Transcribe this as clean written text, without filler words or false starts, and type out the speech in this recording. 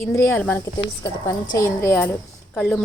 ఇంద్రియాలు మనకి తెలుసు కదా, పంచ ఇంద్రియాలు, కళ్ళు.